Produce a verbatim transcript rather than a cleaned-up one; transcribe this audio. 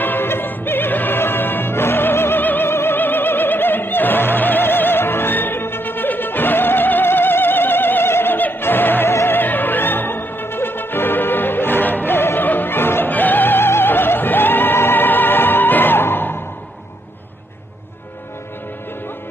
(no speech)